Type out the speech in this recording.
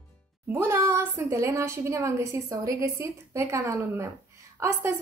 Bună! Sunt Elena și bine v-am găsit sau regăsit pe canalul meu. Astăzi